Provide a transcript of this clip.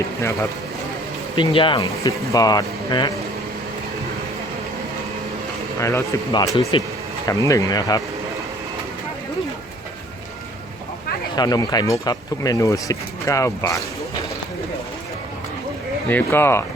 นะครับ ปิ้งย่าง 10 บาทนะฮะ ไม้ละ10 บาทซื้อ 10 แถม1นะครับ ชานมไข่มุกครับ ทุกเมนู 19 บาท นี่ก็